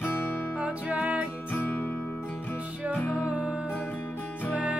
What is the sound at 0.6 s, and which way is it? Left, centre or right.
Music, centre.